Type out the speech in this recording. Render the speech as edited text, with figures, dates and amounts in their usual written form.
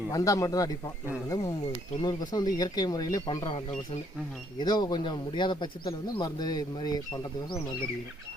வந்தால் மட்டும் தான் அடிப்போம். நம்ம வந்து 90% வந்து இயற்கை முறையிலே பண்ணுறோம். 100%. ஏதோ கொஞ்சம் முடியாத பட்சத்தில் வந்து மருந்து இது மாதிரி பண்ணுறதுக்கோசரம் மருந்து அடிக்கிறோம்.